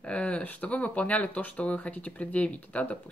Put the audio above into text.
что вы выполняли то, что вы хотите предъявить, да, допустим.